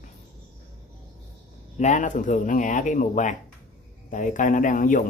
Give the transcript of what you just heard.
Lá nó thường thường nó ngã cái màu vàng, tại cây nó đang dùng.